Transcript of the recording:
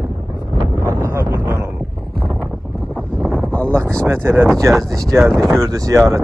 Allaha qurban olum. Allah qismət elədi, gəzdik, gəldik, gördü, ziyarət.